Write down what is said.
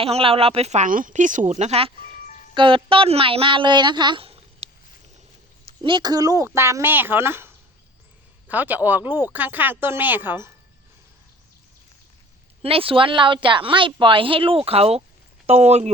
ของเราเราไปฝังพิสูจน์นะคะ เกิดต้นใหม่มาเลยนะคะ นี่คือลูกตามแม่เขานะ เขาจะออกลูกข้างๆต้นแม่เขา ในสวนเราจะไม่ปล่อยให้ลูกเขาโตอยู่